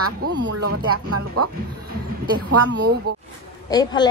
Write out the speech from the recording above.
মাকো মোৰ লগতে আপোনালোকক দেখুৱাম। ময়ো এইফালে।